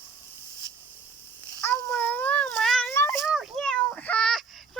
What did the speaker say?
เอามือมาแล้วลูกเหี่ยวค่ะ